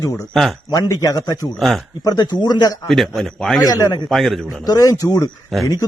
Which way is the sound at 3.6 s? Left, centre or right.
Left.